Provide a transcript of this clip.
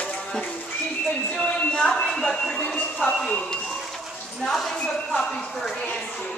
She's been doing nothing but produce puppies. Nothing but puppies for Angie.